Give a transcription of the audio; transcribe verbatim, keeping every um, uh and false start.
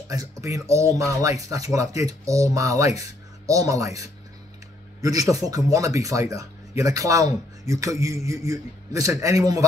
Has been all my life. That's what I've did all my life. All my life. You're just a fucking wannabe fighter. You're a clown. You, you, you, you listen, anyone with